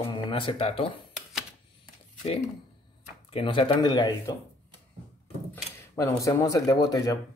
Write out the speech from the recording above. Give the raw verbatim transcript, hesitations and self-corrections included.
Como un acetato, ¿sí? Que no sea tan delgadito. Bueno, usemos el de botella.